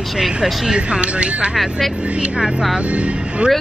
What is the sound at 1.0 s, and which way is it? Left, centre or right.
Speech, right.